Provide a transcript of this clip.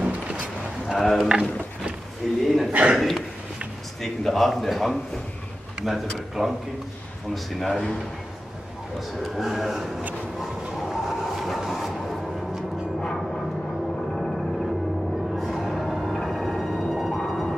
Helene en Frederik steken de avond in gang met de verklanking van een scenario dat ze gevonden hebben.